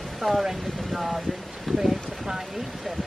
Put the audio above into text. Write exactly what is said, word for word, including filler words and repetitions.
Far end of the garden to create a pinetum.